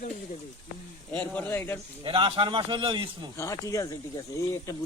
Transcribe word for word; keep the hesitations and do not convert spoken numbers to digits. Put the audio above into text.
এরপরে এটা এটা আষাঢ় মাস হইলেও ইসমু। হ্যাঁ, ঠিক আছে, ঠিক আছে, এই একটা।